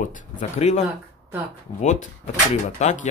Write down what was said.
Вот, закрыла. Так. Вот, открыла. Так.